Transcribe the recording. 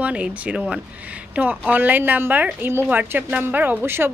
1801। তো online number, imo WhatsApp number অবশ্যই।